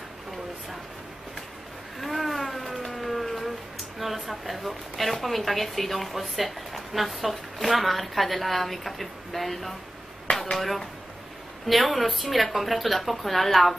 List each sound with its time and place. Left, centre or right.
2.0 s a sound: centre
4.0 s a woman's voice: centre
10.3 s chop: centre
10.6 s a woman's voice: centre